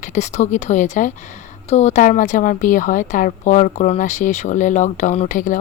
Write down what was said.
স্থগিত হয়ে যায়। তো তার মাঝে আমার বিয়ে হয়, তারপর করোনা শেষ হলে লকডাউন উঠে গেলে।